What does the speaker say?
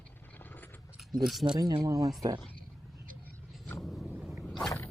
Goods na rin yan mga master.